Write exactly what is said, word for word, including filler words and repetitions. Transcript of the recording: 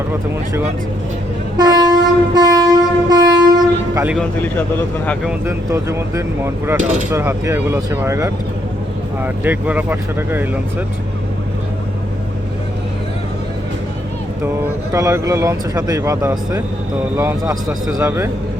পথে মুন্সিগঞ্জ, কালীগঞ্জ, ইলিশা, দৌলতখান, হাকিমুদ্দিন, তজুমুদ্দিন, মনপুরা, ঢালচর, হাতিয়া, এগুলো হচ্ছে ভায়াঘাট। আর ডেক ভাড়া পাঁচশো টাকা এই লঞ্চের। তো ট্রলারগুলো লঞ্চের সাথেই বাঁধা আছে, তো লঞ্চ আস্তে আস্তে যাবে।